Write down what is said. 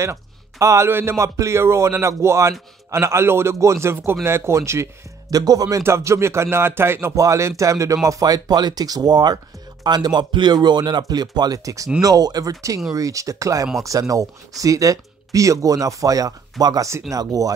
You know. All when them a play around and a go on and allow the guns to come in the country, the government of Jamaica now tighten up all the time that them a fight politics war and them a play around and a play politics. Now everything reach the climax and now. See there? Be a gun a fire, bag a sitting a go on.